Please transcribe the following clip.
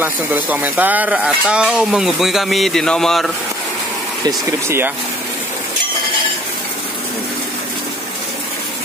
Langsung tulis komentar atau menghubungi kami di nomor deskripsi ya.